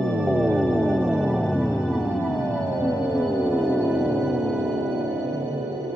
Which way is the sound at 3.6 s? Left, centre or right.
Centre.